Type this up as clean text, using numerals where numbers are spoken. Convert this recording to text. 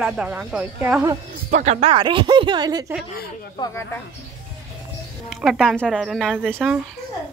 धमाको क्या पकटा अरे अहिले चाहिँ पकटा डान्सरहरू नाच्दैछ।